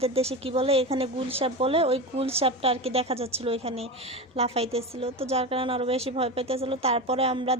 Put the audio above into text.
দেশে কি বলে, এখানে গুলসাপ বলে, ওই গুলসাপটা আর কি দেখা যাচ্ছিলো এখানে লাফাইতেছিল। তো যার কারণে আরও বেশি ভয় পাইতেছিল। তারপরে আমরা